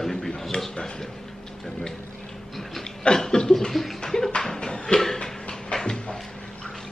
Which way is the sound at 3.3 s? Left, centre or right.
Left.